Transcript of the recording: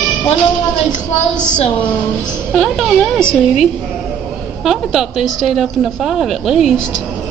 When will they close so early? I don't know, sweetie. I thought they stayed open to 5 at least.